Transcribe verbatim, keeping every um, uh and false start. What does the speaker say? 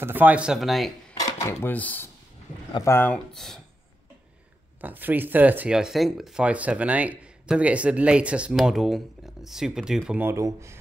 For the five seven eight, it was about, about three thirty, I think, with five seven eight. Don't forget, it's the latest model, super duper model.